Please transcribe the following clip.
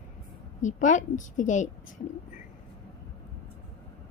Lipat, kita jahit sekali.